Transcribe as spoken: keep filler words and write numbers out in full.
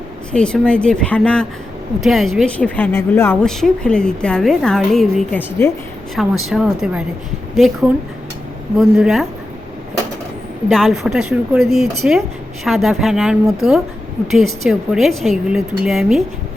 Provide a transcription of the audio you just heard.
সেই সময় যে ফেনা উঠে আসবে সেই ফেনাগুলো অবশ্যই ফেলে দিতে হবে, নাহলে ইউরিক অ্যাসিডের সমস্যাও হতে পারে। দেখুন বন্ধুরা, ডাল ফোটা শুরু করে দিয়েছে, সাদা ফেনার মতো উঠে এসছে ওপরে, সেইগুলো তুলে আমি।